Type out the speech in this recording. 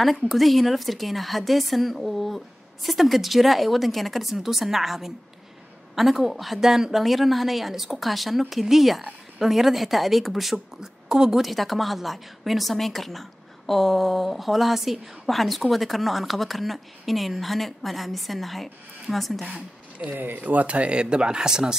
Anaga gudaheena laftirkeena haddaysan uu systemka jira ee wadankeena ka dhisan haduusan na caawin, anaga haddaan dhalinyaro nahanay aan isku kaashano keliya, dhalinyarada xitaa adeega bulsho kuwa guud xitaa kama hadlayo, waynu sameyn karnaa oo howlahaasi waxaan isku wadi karno aan qaban karno inaynu nahane waan aaminsannahay. Mahadsantahay. Waa tahay, dabcan Xasanan.